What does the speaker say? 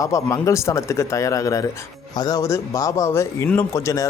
பாபா மங்கள் ஸ்தானத்துக்கு தயாராகிறாரு. அதாவது பாபாவை இன்னும் கொஞ்ச நேரம்.